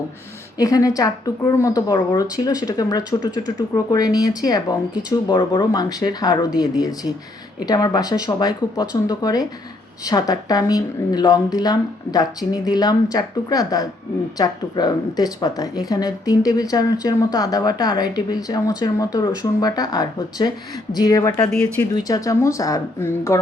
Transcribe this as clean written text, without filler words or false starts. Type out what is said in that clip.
এখানে 4 টুকরোর মতো বড় বড় ছিল, সেটাকে আমরা ছোট ছোট টুকরো করে নিয়েছি এবং কিছু বড় বড় মাংসের হাড়ও দিয়ে দিয়েছি। এটা আমার বাসায় সবাই খুব পছন্দ করে। 7-8টা আমি লং দিলাম, দারচিনি দিলাম 4 টুকরা, 4 টুকরা তেজপাতা। এখানে 3 টেবিল চামচের মতো আদা বাটা, 2.5 টেবিল চামচের মতো রসুন বাটা, আর হচ্ছে জিরে বাটা দিয়েছি 2 চা চামচ, আর গরম।